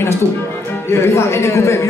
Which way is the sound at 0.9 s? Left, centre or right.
Left.